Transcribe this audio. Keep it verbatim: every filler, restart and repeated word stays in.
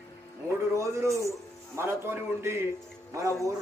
మూడు రోజులు మనతోని ఉండి మన ఊరు.